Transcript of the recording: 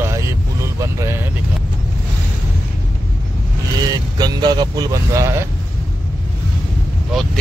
ये पुल उल बन रहे हैं, दिखा, ये गंगा का पुल बन रहा है बहुत।